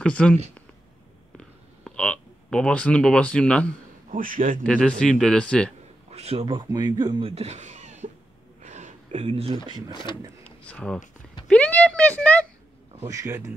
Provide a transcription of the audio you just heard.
Kızın babasının babasıyım lan. Hoş geldiniz. Dedesiyim dedesi. Kusura bakmayın görmedim. Elinizi öpeyim efendim. Sağ ol. Beni niye öpmüyorsun lan? Hoş geldiniz.